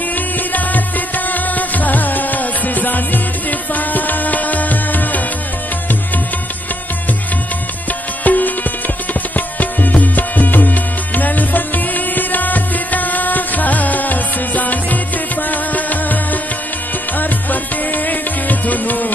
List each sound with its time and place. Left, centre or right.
0.5 s music: left
8.2 s music: left
9.6 s music: left
17.2 s music: left